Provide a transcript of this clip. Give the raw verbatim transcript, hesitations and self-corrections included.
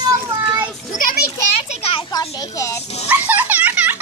Look at me dancing, guys. I'm naked.